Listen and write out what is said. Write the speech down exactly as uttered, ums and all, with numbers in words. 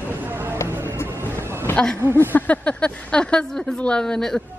My husband's loving it.